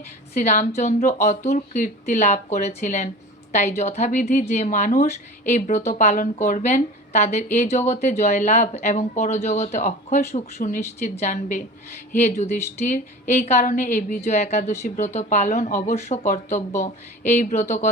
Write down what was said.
শ্রীরামচন্দ্র অতুল কীর্তি লাভ করেছিলেন। তাই যথাবিধি যে মানুষ এই ব্রত পালন করবেন, তাদের এই জগতে জয়লাভ এবং পরজগতে অক্ষয় সুখ সুনিশ্চিত জানবে। হে যুধিষ্ঠির, এই কারণে এই বিজয় একাদশী ব্রত পালন অবশ্য কর্তব্য। এই ব্রত।